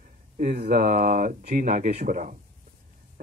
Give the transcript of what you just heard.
Is G. Nageswara Rao.